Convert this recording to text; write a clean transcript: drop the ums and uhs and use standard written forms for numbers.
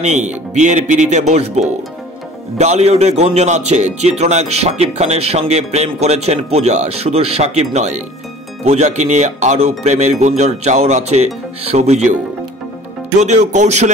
বিয়ের পিঁড়িতে বসবো। ঢালিউডে গুঞ্জন আছে চিত্রনায়ক শাকিব খানের সঙ্গে প্রেম করেছেন পূজা। শুধু শাকিব নয়, পূজাকে নিয়ে আরও প্রেমের গুঞ্জন চাওর আছে সবুজেও। যদিও কৌশলে।